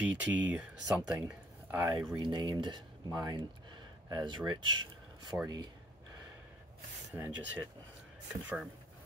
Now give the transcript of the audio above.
GT something. I renamed mine as Rich 40 and then just hit confirm.